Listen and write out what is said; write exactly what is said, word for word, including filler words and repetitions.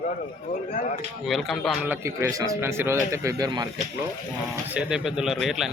Welcome to Anu Lucky Creations. Friends, ఈరోజు అయితే పెబ్బేర్ మార్కెట్లో సేద్య పెద్దల రేట్లు.